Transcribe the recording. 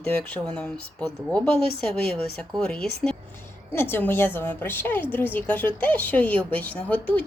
Якщо воно вам сподобалося, виявилося корисним. На цьому я з вами прощаюсь, друзі, кажу те, що і обично: готуйте.